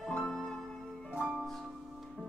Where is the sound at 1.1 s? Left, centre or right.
Right.